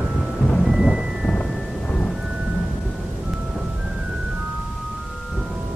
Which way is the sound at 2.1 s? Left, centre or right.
Centre.